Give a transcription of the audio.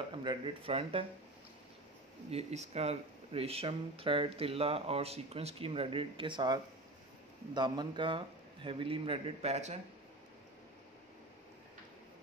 Embroidered front है। ये इसका रेशम थ्रेड, तिल्ला और सीक्वेंस की एम्ब्रॉयडरी के साथ दामन का heavily embroidered patch है।